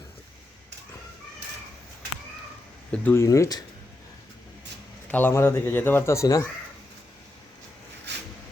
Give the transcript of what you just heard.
2 unit, তালা মারা দেখে যেতে পারতাছি না।